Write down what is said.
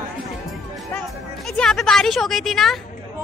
यहाँ पे बारिश हो गई थी ना।